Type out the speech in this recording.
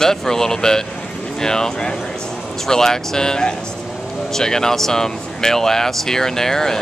Bed for a little bit, you know, just relaxing, checking out some male ass here and there.